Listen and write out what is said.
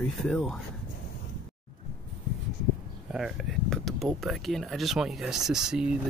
Refill. Alright, put the bolt back in. I just want you guys to see the